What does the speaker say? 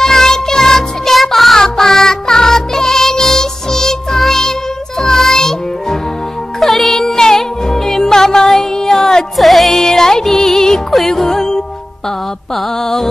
来叫一个爸爸，到底你是知不知？可怜的妈妈呀，做来离开阮爸爸。